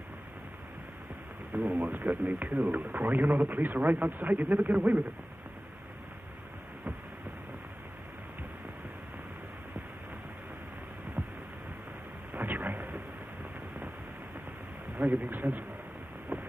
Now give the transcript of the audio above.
You almost got me killed. Roy, you know the police are right outside. You'd never get away with it. That's right. Now you're being sensible.